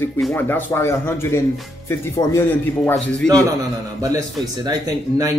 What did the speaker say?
We want. That's why 154 million people watch this video. No. But let's face it. I think 90.